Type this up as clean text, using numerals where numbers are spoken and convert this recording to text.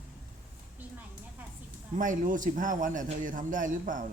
ปีใหม่เนี่ยค่ะ10 วัน ไม่รู้15 วันเนี่ยเธอจะทำได้หรือเปล่า